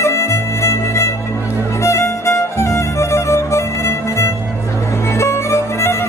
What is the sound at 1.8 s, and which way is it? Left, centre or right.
Violin, left.